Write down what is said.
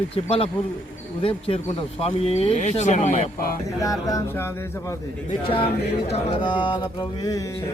చిక్బల్లాపూర్ ఉదయం చేరుకుంటాం. స్వామి శరణమయ్యప్ప. దేశపతి ప్రభువే.